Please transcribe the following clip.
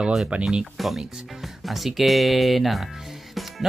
De Panini Comics. Así que nada. No.